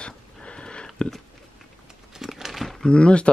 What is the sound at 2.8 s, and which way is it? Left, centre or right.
Speech, left.